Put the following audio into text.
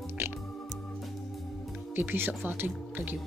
Okay, please stop farting. Thank you.